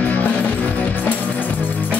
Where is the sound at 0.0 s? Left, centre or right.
Left.